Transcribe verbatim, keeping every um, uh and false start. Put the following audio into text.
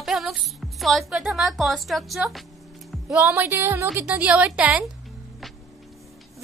पे हम लोग सॉल्व करते हैं हमारा cost structure. Raw material हम लोग कितना दिया हुआ है, टेन।